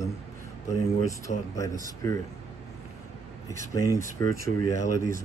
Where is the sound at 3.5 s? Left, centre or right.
Centre.